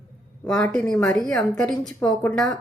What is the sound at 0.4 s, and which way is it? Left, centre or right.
Speech, centre.